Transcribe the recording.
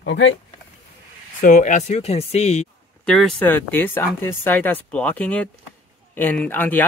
Okay, so as you can see, there's a disc on this side that's blocking it, and on the